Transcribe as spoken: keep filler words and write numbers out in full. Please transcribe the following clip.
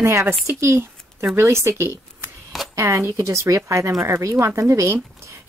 And they have a sticky, they're really sticky. And you can just reapply them wherever you want them to be.